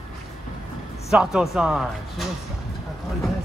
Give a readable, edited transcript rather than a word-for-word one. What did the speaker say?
Sato-san! She looks.